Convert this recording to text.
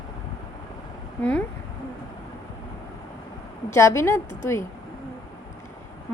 হুম, যাবি না তো তুই?